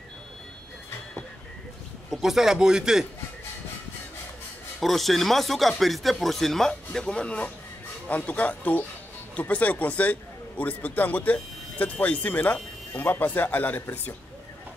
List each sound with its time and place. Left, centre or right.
2.0 s a man's voice: centre
4.7 s speech: centre; by 13.8 s left